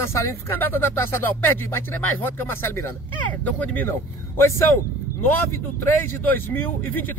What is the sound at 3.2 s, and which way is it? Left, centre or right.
Speech, left.